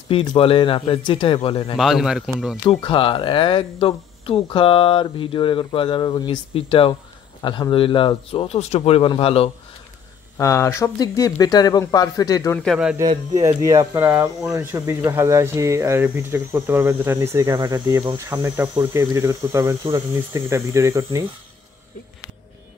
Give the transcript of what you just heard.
Speed বলেন, আপনি যেটাই বলেন, তুখার, একদম তুখার ভিডিও রেকর্ড করা যাবে এবং স্পিডটাও আলহামদুলিল্লাহ যথেষ্ট পরিমাণ ভালো। সব দিক দিয়ে বেটার এবং পারফেক্ট এই ড্রোন ক্যামেরা দিয়ে আপনারা 1920 বা 1080 ভিডিও রেকর্ড করতে পারবেন, যেটা নিচের ক্যামেরাটা দিয়ে, এবং সামনে একটা 4K video record করতে পারবেন। চুল একটা নিচ থেকে একটা ভিডিও রেকর্ড নিই।